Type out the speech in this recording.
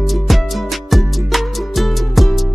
(no speech)